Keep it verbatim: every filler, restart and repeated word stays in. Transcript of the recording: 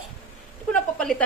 Hindi ko na papalitan.